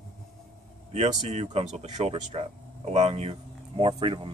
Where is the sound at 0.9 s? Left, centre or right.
Right.